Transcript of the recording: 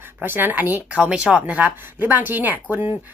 เพราะฉะนั้นอันนี้เขาไม่ชอบนะครับ หรือบางทีเนี่ยคุณ